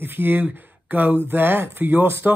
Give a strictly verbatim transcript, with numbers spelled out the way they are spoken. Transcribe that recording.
If you go there for your stuff.